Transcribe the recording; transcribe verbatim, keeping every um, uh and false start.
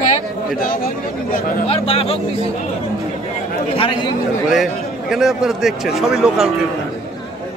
এটা। তারপরে এখানে আপনারা দেখছেন সবই লোকাল।